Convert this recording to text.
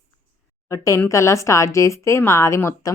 10 కల్లా స్టార్ట్ చేస్తే మాది మొత్తం.